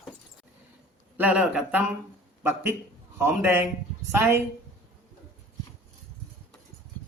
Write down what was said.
แล้วแล้วก็ตำบักพริกหอมแดงใส่